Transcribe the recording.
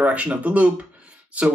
Direction of the loop. So